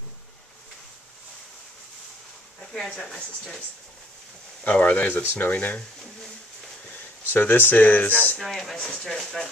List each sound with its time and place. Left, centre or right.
2.7 s speech: centre
3.0 s speech: centre
4.6 s speech: left
5.2 s speech: left
5.5 s speech: left
7.2 s speech: left
8.4 s speech: centre